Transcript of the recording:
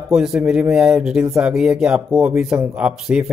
आपको जैसे मेरे में डिटेल्स आ गई है कि आपको अभी आप सेफ।